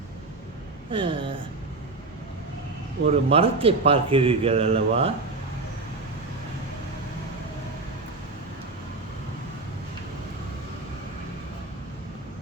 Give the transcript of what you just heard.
ஒரு மரத்தை பார்க்கிறீர்கள் அல்லவா?